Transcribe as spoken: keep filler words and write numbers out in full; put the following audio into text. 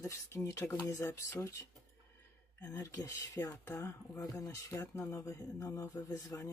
Przede wszystkim niczego nie zepsuć. Energia świata. Uwaga na świat, na nowe, na nowe wyzwania.